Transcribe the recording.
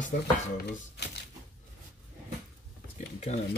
Episode. It's getting kind of